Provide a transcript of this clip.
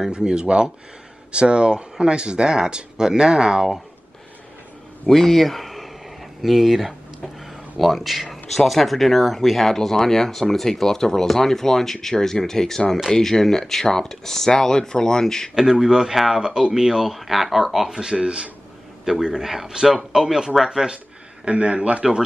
From you as well. So how nice is that? But now we need lunch. So last night for dinner we had lasagna, so I'm going to take the leftover lasagna for lunch. Sherry's going to take some Asian chopped salad for lunch. And then we both have oatmeal at our offices that we're going to have. So oatmeal for breakfast, and then leftover